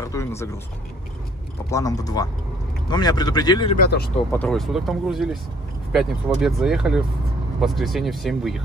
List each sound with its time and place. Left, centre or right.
0.0 s speech: centre
1.7 s speech: centre
3.8 s speech: left
4.3 s speech: centre